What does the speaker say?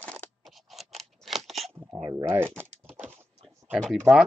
All right. Empty box.